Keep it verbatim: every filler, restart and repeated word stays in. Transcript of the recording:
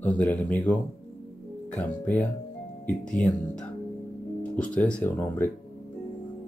Donde el enemigo campea y tienta. Usted sea un hombre.